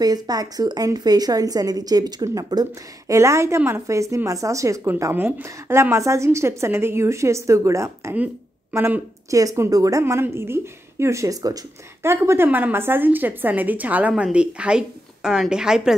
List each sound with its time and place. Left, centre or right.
0.0 s a woman's voice: right
5.1 s a woman's voice: right
8.7 s a woman's voice: right
9.3 s a woman's voice: right
12.0 s a woman's voice: right
12.4 s a woman's voice: centre